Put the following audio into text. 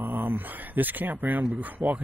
This campground, walking.